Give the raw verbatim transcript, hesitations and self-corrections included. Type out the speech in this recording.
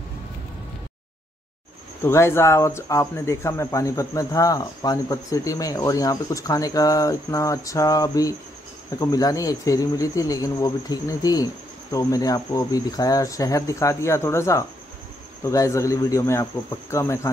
तो गाइज आज आपने देखा मैं पानीपत में था, पानीपत सिटी में, और यहाँ पे कुछ खाने का इतना अच्छा अभी मेरे को मिला नहीं। एक फेरी मिली थी लेकिन वो भी ठीक नहीं थी। तो मैंने आपको अभी दिखाया, शहर दिखा दिया थोड़ा सा। तो गाइज अगली वीडियो में आपको पक्का मैं खाना।